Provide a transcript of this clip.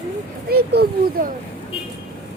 এই কবুতর।